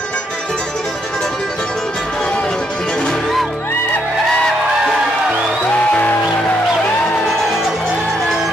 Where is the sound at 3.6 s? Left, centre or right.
Left.